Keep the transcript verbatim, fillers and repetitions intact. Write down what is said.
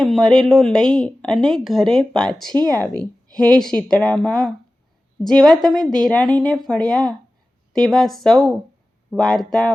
મરેલો લઈ અને ઘરે પાછી આવી. હે શીતળામા, જેવા તમે દેરાણીને ફળ્યા તેવા સૌ વાર્તા.